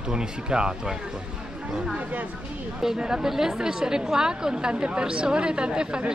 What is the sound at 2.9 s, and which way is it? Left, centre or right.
Speech, right.